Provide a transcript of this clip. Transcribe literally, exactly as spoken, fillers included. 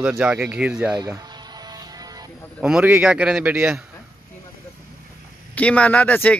उधर जाके घिर जाएगा। वो मुर्गी क्या करेंगे बेटिया? कीमा ना दसे।